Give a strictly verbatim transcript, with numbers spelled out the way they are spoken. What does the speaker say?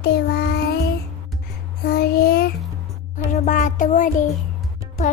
દેવાય હરે પરમાત્મને.